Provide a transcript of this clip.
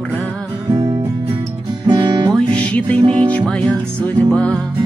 Мой щит и меч, моя судьба.